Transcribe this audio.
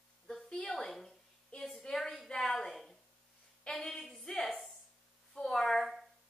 The feeling is very valid, and it exists for